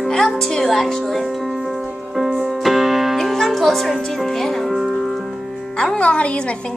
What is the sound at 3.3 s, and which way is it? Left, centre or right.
Music, centre.